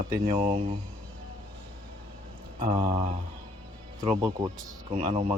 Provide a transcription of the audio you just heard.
Natin yung trouble codes kung anong.